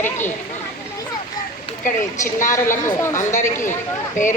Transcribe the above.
ఇక్కడి చిన్నారులకు అందరికీ పేరు.